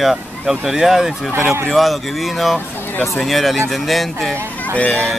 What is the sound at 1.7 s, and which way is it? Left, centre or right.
Speech, centre.